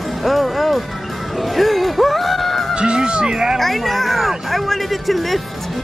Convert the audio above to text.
Oh, oh. Did you see that? I know. I wanted it to lift.